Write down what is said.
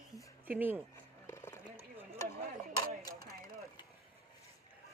ที่นิ่ง มันอีอ้วนๆมากเลยดอกไห้รถ